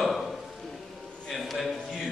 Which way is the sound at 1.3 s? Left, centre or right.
Centre.